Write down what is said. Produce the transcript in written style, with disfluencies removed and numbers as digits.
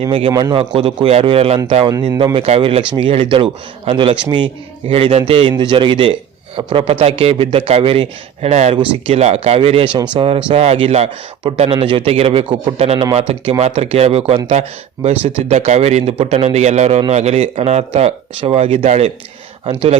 ನಿಮಗೆ ಮಣ್ಣು ಹಾಕೋದಕ್ಕೂ ಯಾರೂ ಇರಲ್ಲ ಅಂತ ಹಿಂದೊಮ್ಮೆ ಕಾವೇರಿ ಲಕ್ಷ್ಮಿಗೆ ಹೇಳಿದ್ದಳು. ಅಂದು ಲಕ್ಷ್ಮಿ ಹೇಳಿದಂತೆ ಇಂದು ಜರುಗಿದೆ. ಪ್ರಪಾತಕ್ಕೆ ಬಿದ್ದ ಕಾವೇರಿ ಹೆಣ ಯಾರಿಗೂ ಸಿಕ್ಕಿಲ್ಲ. ಕಾವೇರಿಯ ಸಂಸ್ಕಾರ ಸಹ ಆಗಿಲ್ಲ. ಪುಟ್ಟ ನನ್ನ ಜೊತೆಗಿರಬೇಕು, ಪುಟ್ಟ ನನ್ನ ಮಾತಕ್ಕೆ ಮಾತ್ರ ಕೇಳಬೇಕು ಅಂತ ಬಯಸುತ್ತಿದ್ದ ಕಾವೇರಿ ಇಂದು ಪುಟ್ಟನೊಂದಿಗೆ ಎಲ್ಲರನ್ನೂ ಅಗಲಿ ಅನಾಥವಾಗಿದ್ದಾಳೆ. ಅಂತೂ.